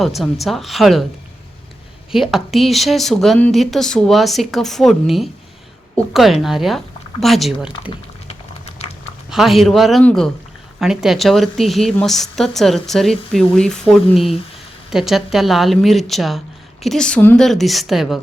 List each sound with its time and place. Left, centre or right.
0.0 s a woman's voice: centre
2.1 s a woman's voice: centre
9.3 s a woman's voice: centre